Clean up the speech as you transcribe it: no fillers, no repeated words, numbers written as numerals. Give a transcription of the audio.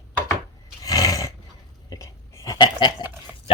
이렇게.